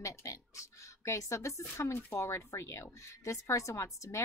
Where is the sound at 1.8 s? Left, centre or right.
Left.